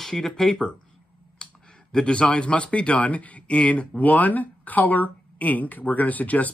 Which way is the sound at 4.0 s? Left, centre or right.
Left.